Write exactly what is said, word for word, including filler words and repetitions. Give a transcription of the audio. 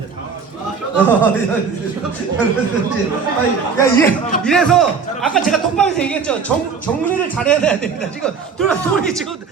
어, 아니, 야, 이래, 이래서 아까 제가 톡방에서 얘기했죠. 정, 정리를 잘해야 됩니다. 지금 둘 다 손이 지금.